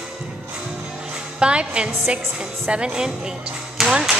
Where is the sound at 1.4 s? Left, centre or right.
Right.